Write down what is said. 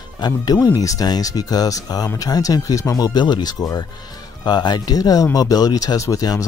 I'm doing these things because I'm trying to increase my mobility score. I did a mobility test with the Amazon.